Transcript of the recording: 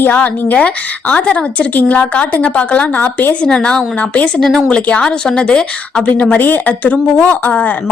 நீங்க ஆதாரம் வச்சிருக்கீங்களா, காட்டுங்க பார்க்கலாம், நான் பேசினேன்னா உங்களுக்கு யாரு சொன்னது அப்படின்ற மாதிரி திரும்பவும்.